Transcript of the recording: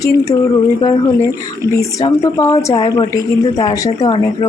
কিন্তু রবিবার হলে বিশ্রাম তো পাওয়া যায় বটে, কিন্তু তার সাথে অনেক।